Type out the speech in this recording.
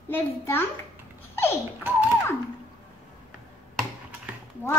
Let's dunk. Hey, go on. Wow.